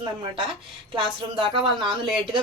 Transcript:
అనమాట class room దాకా. వాళ్ళ నాన్న లేట్గా.